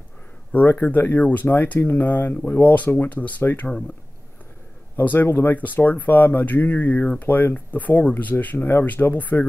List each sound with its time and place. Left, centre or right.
0.5 s speech: left
4.9 s speech: left